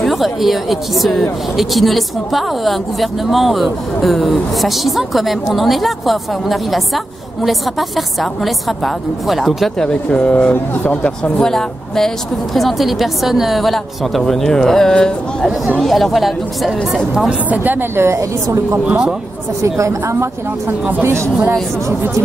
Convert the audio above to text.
Et qui ne laisseront pas un gouvernement fascisant quand même. On en est là, quoi. Enfin, on arrive à ça, on ne laissera pas faire ça, on ne laissera pas. Donc voilà. Donc là, tu es avec différentes personnes. Voilà. Ben, je peux vous présenter les personnes, voilà. Qui sont intervenues. Oui, alors voilà. Donc, par exemple, cette dame, elle est sur le campement. Ça fait quand même un mois qu'elle est en train de camper. Voilà, je veux.